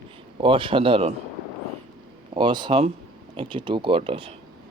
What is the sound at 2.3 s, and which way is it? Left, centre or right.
Speech, centre.